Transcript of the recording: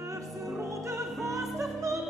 Seront de vastes.